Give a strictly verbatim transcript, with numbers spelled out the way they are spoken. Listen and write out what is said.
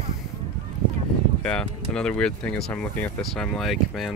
Yeah, another weird thing is I'm looking at this and I'm like, man,